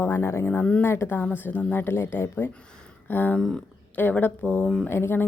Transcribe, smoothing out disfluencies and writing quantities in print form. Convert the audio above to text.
പോകാനിറങ്ങി. നന്നായിട്ട് താമസിച്ചു, നന്നായിട്ട് ലേറ്റായിപ്പോയി. എവിടെ പോവും? എനിക്കാണെങ്കിൽ.